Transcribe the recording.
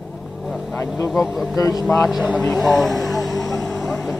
Ja, nou, ik bedoel ook wel keuzes maken, zeg maar, die gewoon met